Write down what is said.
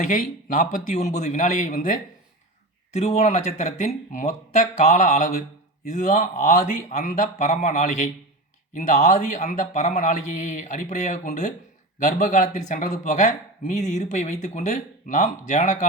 49 வினாளிகை வந்து திருவோண நட்சத்திரத்தின் மொத்த கால அளவு. இதுதான் ஆதி அந்த பரம நாளிகை. இந்த ஆதி அந்த பரம நாளிகையை அடிப்படையாக கொண்டு கர்ப்ப காலத்தில் சென்றது போக மீதி இருப்பை வைத்துக்கொண்டு நாம் ஜனன கால.